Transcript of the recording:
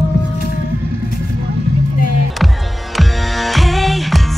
Hey.